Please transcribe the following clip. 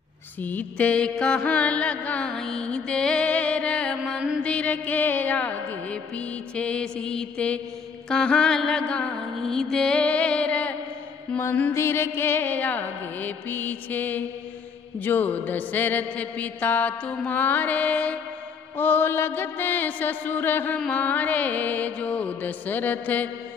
सीते कहाँ लगाई देर, मंदिर के आगे पीछे। सीते कहाँ लगाई देर, मंदिर के आगे पीछे। जो दशरथ पिता तुम्हारे, ओ लगते ससुर हमारे। जो दशरथ।